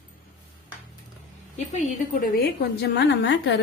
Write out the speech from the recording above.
இப்போ இது கூடவே கொஞ்சமா நம்ம